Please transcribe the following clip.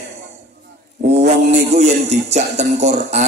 Wong niku yen dijak ten Quran.